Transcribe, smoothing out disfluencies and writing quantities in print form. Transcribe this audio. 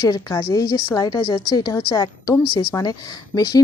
কাজ। এই যে সেলাইটা যাচ্ছে এটা হচ্ছে একদম শেষ, মানে মেশিন।